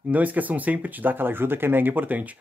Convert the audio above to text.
E não esqueçam sempre de dar aquela ajuda que é mega importante.